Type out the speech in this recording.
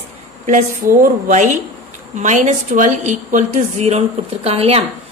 Plus 4y minus 12 equal to 0ன்னு கொடுத்துருக்காங்க இல்லையா?